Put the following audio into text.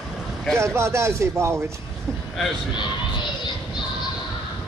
Sieltä vaan täysin vauhit. Täysin.